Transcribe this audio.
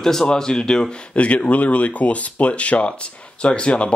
What this allows you to do is get really, really cool split shots. So I can see on the